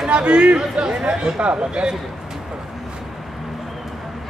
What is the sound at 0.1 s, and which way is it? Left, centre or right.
Speech, right.